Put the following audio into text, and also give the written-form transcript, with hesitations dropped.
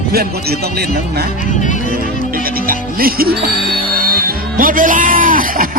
เพื่อนคนอื่นต้องเล่นนะลูกนะ เป็นกติกานี่ หมดเวลา